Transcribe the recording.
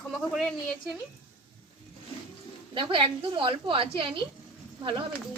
মাখো করে নিয়েছি আমি। দেখো একদম অল্প আছে, আমি ভালোভাবে।